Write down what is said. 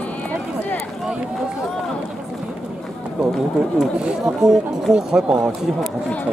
ここやっぱ7時半か8時。